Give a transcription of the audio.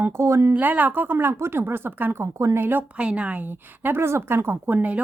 ของคุณ และเราก็กำลังพูดถึงประสบการณ์ของคุณในโลกภายใน และประสบการณ์ของคุณในโลก